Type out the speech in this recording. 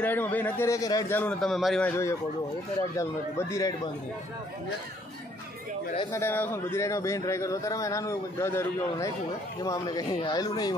રાઈડમાં બેન અત્યારે એક રાઈડ ચાલુ નથી, તમે મારી પાસે જોઈ શકો છો, એક રાઈડ ચાલુ નથી, બધી રાઈડ બંધ છે. રાતના ટાઈમે આવશો ને બધી રાઈડમાં બેન ટ્રાય કરશો. અત્યારે અમે નાનું એવું કંઈક 10,000 રૂપિયા નાખ્યું છે, એમાં અમને કંઈ હાલ્યું નહીં.